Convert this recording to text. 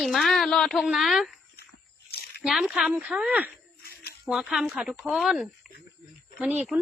มาเลาะท่งนา ยามค่ำค่ะ หัวค่ำค่ะทุกคน มื้อนี้คุณ